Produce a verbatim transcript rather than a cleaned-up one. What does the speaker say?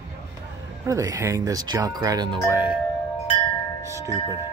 Why do they hang this junk right in the way? Stupid.